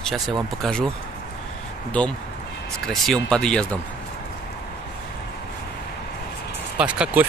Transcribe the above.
Сейчас я вам покажу дом с красивым подъездом. Паш, как кофе?